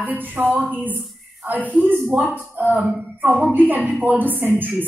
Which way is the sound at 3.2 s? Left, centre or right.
Right.